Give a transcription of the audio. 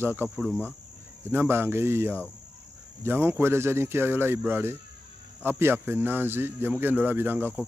Zakafuluma, enamba yange yiiyo awo. Jangu nkuweereza link yayo library app yaffe ennanzi gye mugenda olabirangako.